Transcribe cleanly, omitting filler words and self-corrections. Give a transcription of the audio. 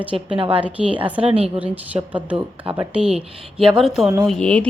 చెప్పిన వారికి అసలు నీ గురించి చెప్పొద్దు. కాబట్టి ఎవరితోనూ ఏది.